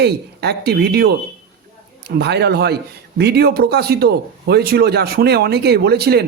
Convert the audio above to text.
একটি video viral হয়। Video প্রকাশিত হয়েছিল, যা শুনে অনেকেই বলেছিলেন।